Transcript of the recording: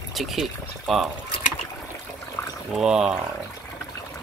Cikhi. Wow. Wow.